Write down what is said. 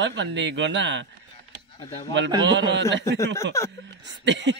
Ay, panligo na. Marlboro. Stick.